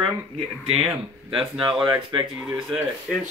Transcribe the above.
Yeah, damn, that's not what I expected you to say.